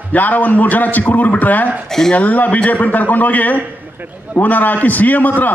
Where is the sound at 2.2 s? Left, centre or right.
Left.